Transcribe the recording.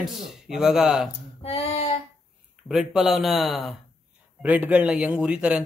ಇವಾಗ ಬ್ರೆಡ್ ಪಲಾವ್ನ ಬ್ರೆಡ್ಗಳನ್ನ ಹೆಂಗ್ ಉರಿತಾರೆ ಅಂತ.